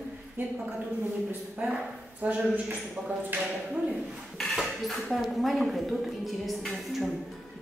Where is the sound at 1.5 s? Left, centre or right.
Centre.